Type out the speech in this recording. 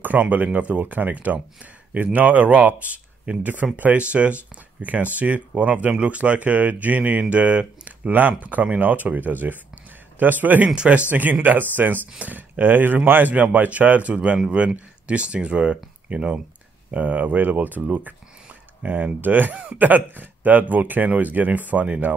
Crumbling of the volcanic dome. It now erupts in different places. You can see one of them looks like a genie in the lamp coming out of it, as if. That's very interesting in that sense. It reminds me of my childhood when these things were, you know, available to look. And that volcano is getting funny now.